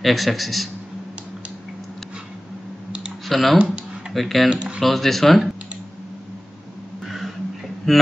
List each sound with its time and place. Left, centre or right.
0.0 s a man's voice: centre
3.3 s a man's voice: centre
4.5 s speech: centre
4.8 s a man's voice: centre
7.8 s speech: centre